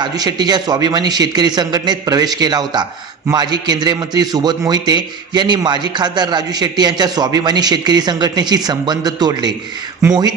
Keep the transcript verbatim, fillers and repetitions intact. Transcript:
राजू शेट्टीच्या स्वाभिमानी शेतकरी संघटनेत प्रवेश केला होता. माजी केंद्रीय मंत्री सुबोध मोहिते यांनी माजी खासदार राजू शेट्टी यांच्या स्वाभिमानी शेतकरी संघटनेशी संबंध तोडले. मोहिते.